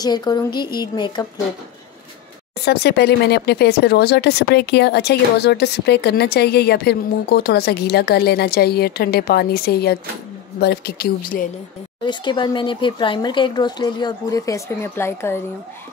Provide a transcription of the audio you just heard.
Share करूँगी Eid makeup look. सबसे पहले मैंने अपने फेस पे rose water spray किया। अच्छा, ये rose water spray करना चाहिए या फिर मुंह को थोड़ा सा गीला कर लेना चाहिए ठंडे पानी से या बर्फ़ के क्यूब्स ले लें। और इसके बाद मैंने फिर प्राइमर का एक ड्रॉप्स ले लिया और पूरे फेस पे मैं अप्लाई कर रही हूँ।